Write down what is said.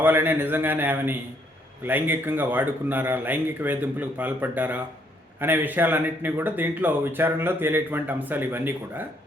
కావాలనే నిజంగానే ఆమెని లైంగికంగా వాడుకున్నారా, లైంగిక వేధింపులకు పాల్పడ్డారా అనే విషయాలన్నింటినీ కూడా దీంట్లో విచారణలో తేలేటువంటి అంశాలు ఇవన్నీ కూడా.